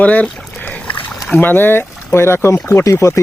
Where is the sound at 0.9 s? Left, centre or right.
Left.